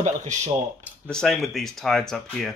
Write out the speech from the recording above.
A bit like a shop. The same with these tides up here.